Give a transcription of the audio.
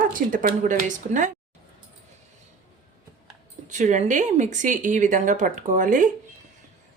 చింతపండు కూడా వేసుకున్నా. చూడండి, మిక్సీ ఈ విధంగా పట్టుకోవాలి.